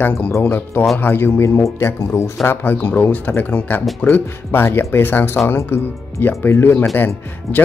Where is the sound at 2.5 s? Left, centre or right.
Left.